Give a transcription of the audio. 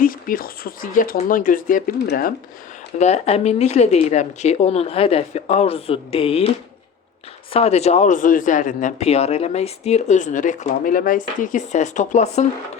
Bir xüsusiyyət ondan gözləyə bilmirəm və əminliklə deyirəm ki, onun hədəfi Arzu deyil. Sadəcə Arzu üzərindən PR eləmək istəyir, özünü reklam eləmək istəyir ki, səs toplasın.